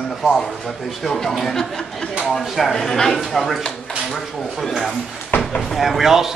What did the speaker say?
The father, but they still come in on Saturday, a ritual for them. And we also